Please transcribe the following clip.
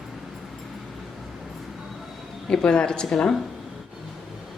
இப்போ இதை அரைச்சிக்கலாம்.